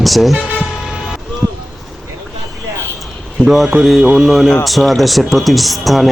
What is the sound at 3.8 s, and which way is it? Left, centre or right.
Speech, centre.